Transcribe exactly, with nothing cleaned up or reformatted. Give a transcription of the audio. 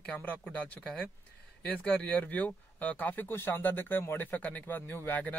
Camera आपको डाल चुका है। ये इसका रियर व्यू काफी कुछ शानदार दिख रहा है मॉडिफाई करने के बाद न्यू वैगनर।